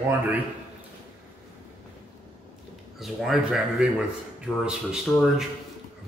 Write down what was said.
Laundry. There's a wide vanity with drawers for storage, a